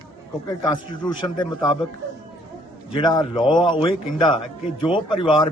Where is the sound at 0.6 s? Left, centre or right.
Centre.